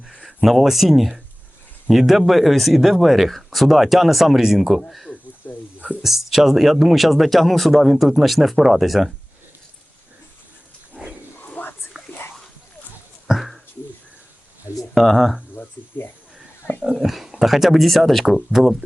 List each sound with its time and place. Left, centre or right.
0.4 s speech: centre
5.5 s speech: left
6.0 s speech: centre
11.6 s a sound: left
11.9 s whispering: centre
13.2 s a sound: centre
14.9 s speech: centre
15.5 s a sound: left
16.8 s speech: centre